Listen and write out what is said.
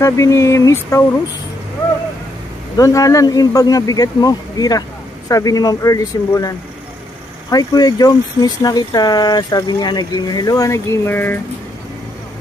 Sabi ni Miss Taurus. Don Alan, imbag nga bigat mo, bira. Sabi ni Ma'am Early Simbulan. Hi Kuya Joms, miss na kita, sabi ni Ana Gamer. Hello Ana Gamer.